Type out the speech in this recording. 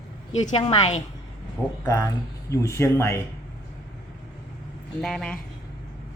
อยู่เชียงใหม่ โฮกกลางอยู่เชียงใหม่ ทำได้ไหม